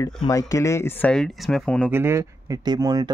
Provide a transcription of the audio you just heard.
Mic के लिए, इस साइड इसमें फ़ोनों के लिए, टेप मॉनिटर।